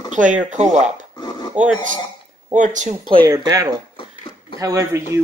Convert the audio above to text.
Player co-op or two-player battle, however you